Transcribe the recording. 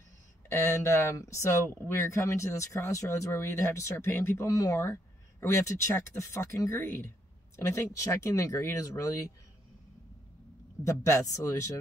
And so we're coming to this crossroads where we either have to start paying people more or we have to check the fucking greed. And I think checking the greed is really the best solution.